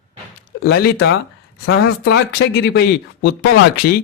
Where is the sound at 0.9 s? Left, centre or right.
Left.